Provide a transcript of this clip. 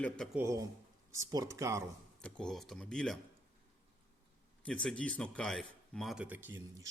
Такого спорткару, такого автомобіля. І це дійсно кайф мати такий ніж.